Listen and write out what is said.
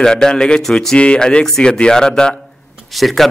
Dhan laga joojiyey adeegsiga diyaaradda shirkadda.